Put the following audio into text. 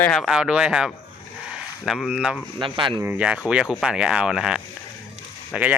ครับ เอาด้วยครับ น้ำปั่นยาคูยาคูปั่นก็เอานะฮะ แล้วก็ยา